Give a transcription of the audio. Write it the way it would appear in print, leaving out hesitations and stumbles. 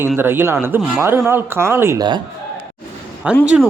இந்த ரயிலானது மறுநாள் காலையில் 5.